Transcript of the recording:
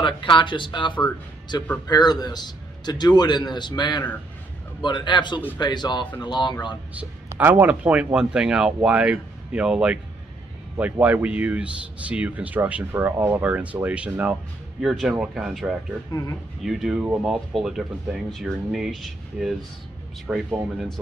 A conscious effort to prepare this, to do it in this manner, but it absolutely pays off in the long run. So I want to point one thing out, why, you know, like why we use CUConstruction for all of our insulation. Now, you're a general contractor. Mm-hmm. You do a multiple of different things. Your niche is spray foam and insulation.